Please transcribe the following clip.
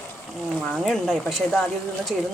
മാങ്ങ ഉണ്ടായി, പക്ഷേ ഇത് ആദ്യം ഇതൊന്ന് ചെയ്ത്.